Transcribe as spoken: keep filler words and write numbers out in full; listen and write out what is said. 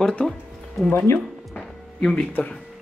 Cuarto, un baño y un Víctor.